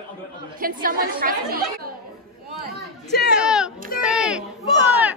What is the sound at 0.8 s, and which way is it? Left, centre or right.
A woman's voice, right.